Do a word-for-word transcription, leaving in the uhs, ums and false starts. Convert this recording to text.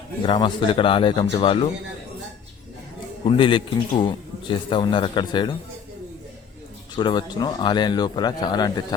గ్రామస్తులు ఇక్కడ ఆలయ కమిటీ వాళ్ళు హుండీ లెక్కింపు చేస్తూ ఉన్నారు. అక్కడ సైడు చూడవచ్చును. ఆలయం లోపల చాలా అంటే చాలా.